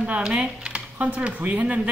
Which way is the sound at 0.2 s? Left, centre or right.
Centre.